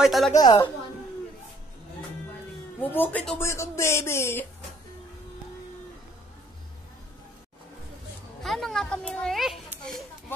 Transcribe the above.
Ay talaga. Mubukit umuwi ka, baby. Hi mga kamiller.